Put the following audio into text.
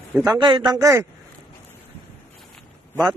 Yung tangke, yung tangke.